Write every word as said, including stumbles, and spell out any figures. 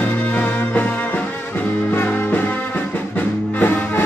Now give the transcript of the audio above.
(no speech)